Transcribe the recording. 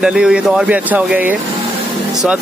डली हुई है तो और भी अच्छा हो गया ये स्वाद।